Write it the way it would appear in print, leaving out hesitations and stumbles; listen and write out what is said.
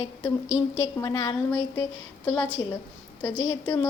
একদম ইনটেক, মানে আলমারিতে তোলা ছিল। তো যেহেতু।